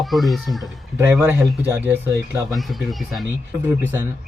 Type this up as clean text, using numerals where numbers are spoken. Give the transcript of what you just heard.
Upload చేస్తుంటుంది. Driver help charges ఇట్లా 150 rupees అని, 50 రూపీస్ అని.